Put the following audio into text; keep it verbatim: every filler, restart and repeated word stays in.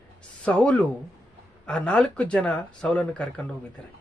Saul, ಆ ನಾಲ್ಕು ಜನ ಸೌಲನ್ನು ಕರ್ಕೊಂಡು ಹೋಗಿದ್ದಾರೆ.